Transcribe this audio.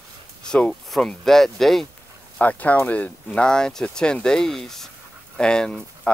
So from that day, I counted 9 to 10 days, and I